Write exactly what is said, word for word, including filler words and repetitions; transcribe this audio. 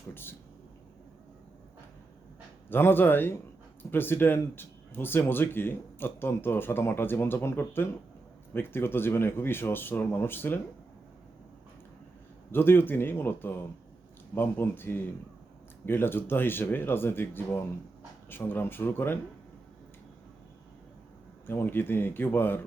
করছি। জানা যায়, প্রেসিডেন্ট হোসে মুজিকা অত্যন্ত সাদামাটা জীবনযাপন করতেন। ব্যক্তিগত জীবনে খুবই সহজ সরল মানুষ ছিলেন। যদিও তিনি মূলত বামপন্থী গেরিলা যোদ্ধা হিসেবে রাজনৈতিক জীবন সংগ্রাম শুরু করেন। এমনকি তিনি কিউবার।